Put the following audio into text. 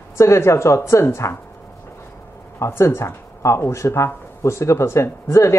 这个叫做正常，啊，正常啊，50%，50个 percent 热量。